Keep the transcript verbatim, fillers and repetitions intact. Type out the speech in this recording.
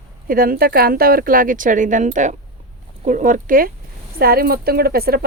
ఇదంతా కాంతా వర్క్ లాగా ఇచ్చాడు. ఇదంతా కు- వర్కే. శారీ మొత్తం కూడా పెసర.